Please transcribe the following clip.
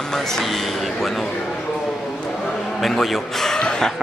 Y bueno, vengo yo.